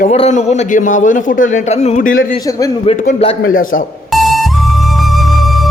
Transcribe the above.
ఎవడరా నువ్వు, నాకు మా వదిన ఫోటోలు ఏంట్రా నువ్వు డిలీట్ చేసేది పోయి నువ్వు పెట్టుకొని బ్లాక్మెయిల్ చేస్తావు.